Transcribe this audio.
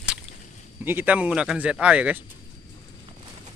Ini kita menggunakan ZA ya guys.